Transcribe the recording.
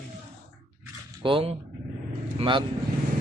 Kung mag